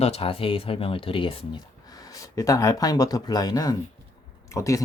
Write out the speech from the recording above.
더 자세히 설명을 드리겠습니다. 일단 알파인 버터플라이는 어떻게